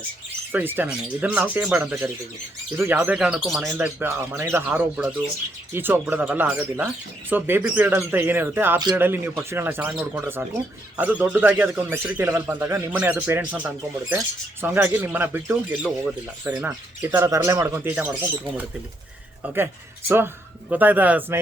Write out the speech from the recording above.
So ಇಷ್ಟೇ. ಇದನ್ನು ನಾವು ಟೇಮ್ ಬರ್ಡ್ ಅಂತ ಕರಿತೀವಿ. ಇದು ಯಾವುದೇ ಕಾರಣಕ್ಕೂ ಮನೆಯಿಂದ ಹಾರೋಗ್ಬಿಡೋದು, ಈಚೆ ಹೋಗ್ಬಿಡೋದು ಅವೆಲ್ಲ ಆಗೋದಿಲ್ಲ. So baby period ಅಂತ ಏನಿರುತ್ತೆ, ಆ ಪೀರಿಯಡಲ್ಲಿ ನೀವು ಪಕ್ಷಿಗಳನ್ನ ಚೆನ್ನಾಗಿ ನೋಡ್ಕೊಂಡ್ರೆ ಸಾಕು. ಅದು ದೊಡ್ಡದಾಗಿ ಅದಕ್ಕೆ ಒಂದು ಮೆಚುರಿಟಿ ಲೆವೆಲ್ ಬಂದಾಗ ನಿಮ್ಮನ್ನೇ ಅದು ಪೇರೆಂಟ್ಸ್ ಅಂತ ಅನ್ಕೊಂಡ್ಬಿಡುತ್ತೆ. ಸೊ ಹಂಗಾಗಿ ನಿಮ್ಮನ್ನ ಬಿಟ್ಟು ಎಲ್ಲೂ ಹೋಗೋದಿಲ್ಲ, ಸರಿನಾ? ಈ ಥರ ತರಲೆ ಮಾಡ್ಕೊಂಡು, ತೀಟೆ ಮಾಡ್ಕೊಂಡು ಕುತ್ಕೊಂಡ್ಬಿಡುತ್ತೆ ಇಲ್ಲಿ. ಓಕೆ, ಸೊ ಗೊತ್ತಾಯ್ತಾ ಸ್ನೇಹಿತರೆ?